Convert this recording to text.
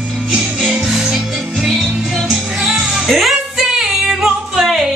This scene won't play.